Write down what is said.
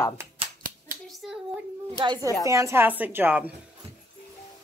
But there's still one more. You guys did a fantastic job.